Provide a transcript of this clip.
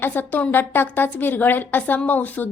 असा तोंडात टाकताच विरघळेल असा मऊसूद.